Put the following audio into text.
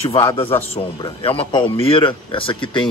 Cultivadas à sombra. É uma palmeira, essa aqui tem